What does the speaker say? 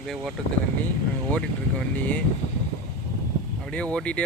ஓட்டுறதுக்காண்டி நாங்கள் ஓட்டிகிட்டு இருக்க வண்டி அப்படியே ஓட்டிகிட்டே.